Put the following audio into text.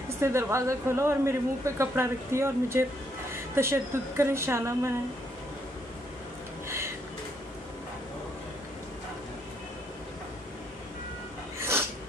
इसने दरवाज़ा खोला और मेरे मुंह पे कपड़ा रख दिया और मुझे तशद्दुद का निशाना बनाया।